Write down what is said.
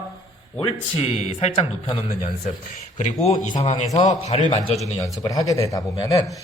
옳지. 살짝 눕혀놓는 연습. 그리고 이 상황에서 발을 만져주는 연습을 하게 되다 보면은.